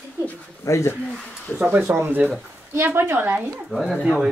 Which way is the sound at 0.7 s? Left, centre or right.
Left.